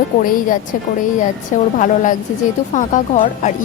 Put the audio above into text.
করেই যাচ্ছে করেই যাচ্ছে, ওর ভালো লাগছে যেহেতু ফাঁকা ঘর। আর।